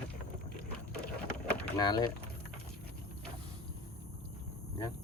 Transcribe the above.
นานเลย นะ